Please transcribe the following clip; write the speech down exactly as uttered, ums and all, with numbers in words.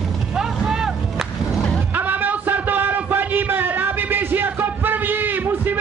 A máme odstartováno, fandíme, Rábi běží jako první, musíme.